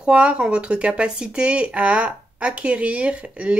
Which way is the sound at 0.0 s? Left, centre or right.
Centre.